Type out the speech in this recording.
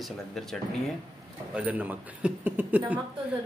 सलाद, इधर चटनी है और इधर नमक। नमक तो।